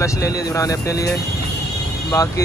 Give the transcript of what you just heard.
ले लिया जिब्रान ने अपने लिए। बाकी।